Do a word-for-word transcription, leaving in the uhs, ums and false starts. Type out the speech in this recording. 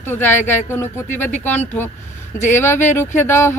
জায়গায় কোনো প্রতিবাদী কণ্ঠ যে এভাবে রুখে দেওয়া।